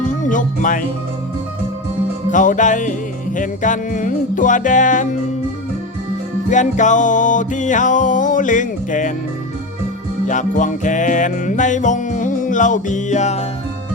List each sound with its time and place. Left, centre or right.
0.2 s speech: left
2.3 s music: left
6.5 s music: left
10.2 s music: left